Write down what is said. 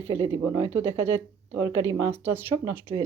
ফেলে দিব, নয়তো দেখা যায় তরকারি মাছ টাছ সব নষ্ট হয়ে।